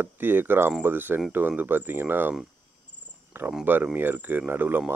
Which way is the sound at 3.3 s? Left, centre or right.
Right.